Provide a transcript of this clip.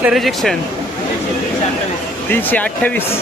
Rejection 328.